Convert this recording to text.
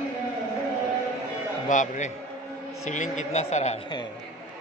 बाप रे, शिवलिंग कितना सारा है।